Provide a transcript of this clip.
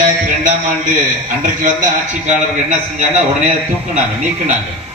2002ஆம் ஆண்டு அன்றைக்கு வந்த ஆட்சிக்காரர்கள் என்ன செஞ்சாங்கன்னா உடனே அதை தூக்குனாங்க, நீக்குனாங்க.